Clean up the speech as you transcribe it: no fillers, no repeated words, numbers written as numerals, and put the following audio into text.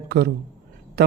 કરો.